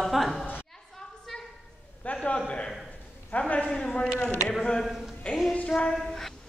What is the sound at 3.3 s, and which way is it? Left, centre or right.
Speech, left.